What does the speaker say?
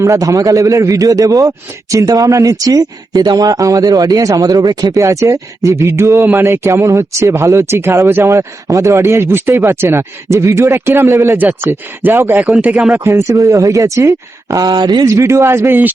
আমরা ধামাকা লেভেলের ভিডিও দেবো, চিন্তা ভাবনা নিচ্ছি। যেহেতু আমাদের অডিয়েন্স আমাদের উপরে খেপে আছে যে ভিডিও মানে কেমন হচ্ছে, ভালো হচ্ছে খারাপ হচ্ছে, আমাদের অডিয়েন্স বুঝতেই পারছে না যে ভিডিওটা কিরম লেভেলের যাচ্ছে। যাই হোক, এখন থেকে আমরা ফ্যান্সি হয়ে গেছি। আর রিলস ভিডিও আসবে।